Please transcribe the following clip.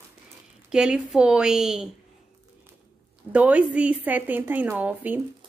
Que ele foi 2,79.